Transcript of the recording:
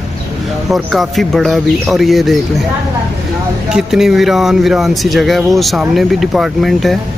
और काफ़ी बड़ा भी। और ये देख लें कितनी वीरान वीरान सी जगह है। वो सामने भी डिपार्टमेंट है।